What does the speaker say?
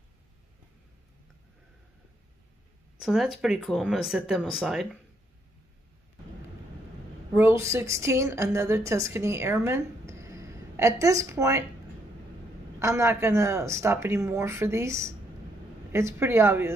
So that's pretty cool. I'm going to set them aside. Row 16, another Tuscany Airman. At this point, I'm not going to stop anymore for these. It's pretty obvious.